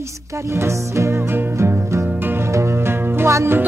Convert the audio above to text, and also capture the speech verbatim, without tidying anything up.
Mis caricias. Cuando